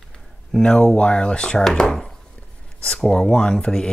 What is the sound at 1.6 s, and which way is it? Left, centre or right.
Speech, centre.